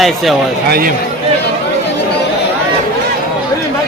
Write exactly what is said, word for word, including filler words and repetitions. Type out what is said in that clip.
છે હોય. હા, એમ.